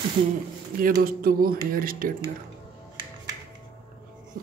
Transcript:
ये दोस्तों वो हेयर स्ट्रेटनर।